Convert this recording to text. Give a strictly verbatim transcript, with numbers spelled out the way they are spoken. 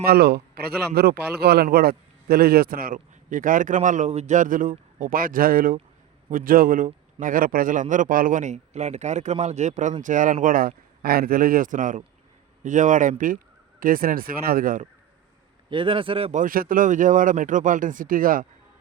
కార్యక్రమాల్లో ప్రజలందరూ పాల్గొవాలని కూడా తెలియజేస్తున్నారు. ఈ కార్యక్రమాల్లో విద్యార్థులు, ఉపాధ్యాయులు, ఉద్యోగులు, నగర ప్రజలందరూ పాల్గొని ఇలాంటి కార్యక్రమాలు జయప్రదం చేయాలని కూడా ఆయన తెలియజేస్తున్నారు. విజయవాడ ఎంపీ కేశినేని శివనాథ్ గారు. ఏదైనా సరే భవిష్యత్తులో విజయవాడ మెట్రోపాలిటన్ సిటీగా.